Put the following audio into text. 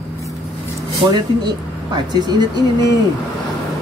Kau lihat ini, pace si Indet ini nih.